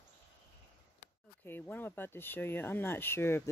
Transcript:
Okay, what I'm about to show you, I'm not sure if